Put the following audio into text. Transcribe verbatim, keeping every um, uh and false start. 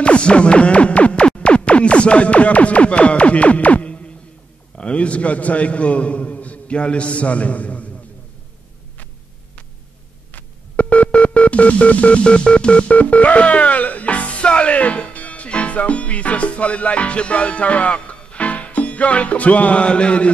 So man, inside Captain Barkey, a musical title, Girl is Solid. Girl, you're solid. Cheese and peace, you're solid like Gibraltar Rock. Girl, come to our ladies.